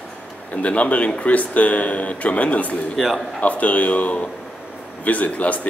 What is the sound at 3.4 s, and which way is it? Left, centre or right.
Speech, left.